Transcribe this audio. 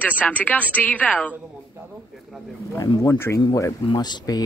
De Sant Agustí Vell. I'm wondering what it must be.